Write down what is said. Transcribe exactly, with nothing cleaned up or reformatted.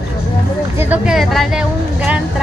Siento que detrás de un gran